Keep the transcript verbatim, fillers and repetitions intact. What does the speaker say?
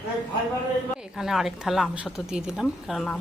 এখানে আরেক থালা আমসত্ত্ব দিয়ে দিলাম, কারণ আম।